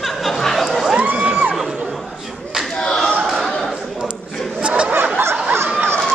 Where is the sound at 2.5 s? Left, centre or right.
Centre.